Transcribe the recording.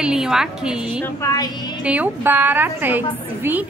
Aqui tem o Baratex,